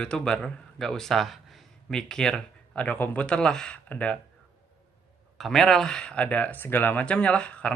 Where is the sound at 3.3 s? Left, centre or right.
Centre.